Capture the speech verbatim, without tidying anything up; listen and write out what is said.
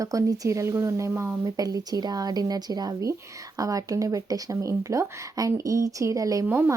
కొన్ని చీరలు కూడా ఉన్నాయి, మా మమ్మీ పెళ్లి చీర, డిన్నర్ చీర, అవి అవి అట్లనే పెట్టేసినాం ఇంట్లో. అండ్ ఈ చీరలేమో మా.